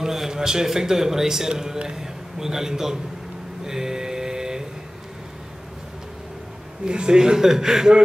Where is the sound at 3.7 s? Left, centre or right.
Centre.